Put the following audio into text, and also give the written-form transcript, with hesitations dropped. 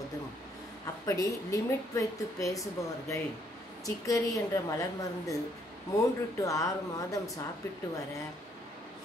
போதும். அப்படி லிமிட் வைத்து பேசுபவர்கள் சிக்கரி என்ற மலர் மருந்து 3 to 6 மாதம் சாப்பிட்டு வர.